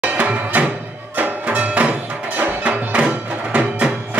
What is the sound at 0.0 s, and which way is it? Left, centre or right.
Music, right.